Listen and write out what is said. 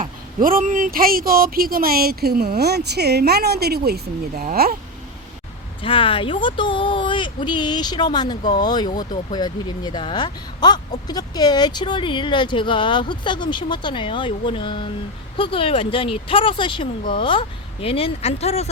요런 타이거 피그마의 금은 7만원 드리고 있습니다. 자, 요것도 우리 실험하는 거 요것도 보여드립니다. 엊그저께 7월 1일날 제가 흑사금 심었잖아요. 요거는 흙을 완전히 털어서 심은 거, 얘는 안 털어서.